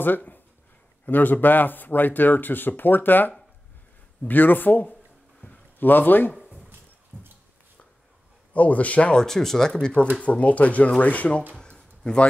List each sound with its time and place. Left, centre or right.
0.0 s speech: left
5.4 s a sound: left
5.8 s speech: left
8.5 s speech: left
9.1 s speech: centre
10.2 s speech: left
11.5 s a sound: centre